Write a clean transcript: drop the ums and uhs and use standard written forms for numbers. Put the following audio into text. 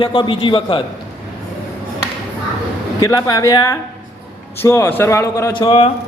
ફેંકો બીજી વખત. કેટલા આવ્યા? 6. સરવાળો કરો 6.